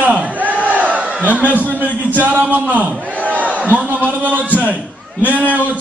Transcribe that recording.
MSP మీకు ఇచ్చారా? మొన్న వరదలు వచ్చాయి, నేనే.